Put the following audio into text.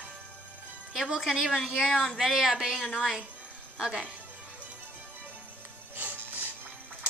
People can even hear you on video being annoying. Okay.